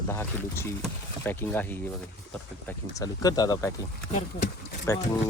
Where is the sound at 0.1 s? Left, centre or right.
Centre.